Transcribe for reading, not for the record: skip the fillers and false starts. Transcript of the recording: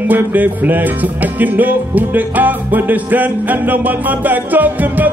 Wave their flag so I can know who they are, where they stand, and don't want my back talking about.